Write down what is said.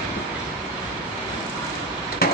(no speech)